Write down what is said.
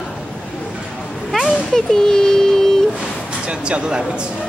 嗨，弟弟。这样叫都来不及。